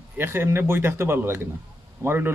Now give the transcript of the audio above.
এমনে বই থাকতে ভালা লাগে না। আমার অইলো।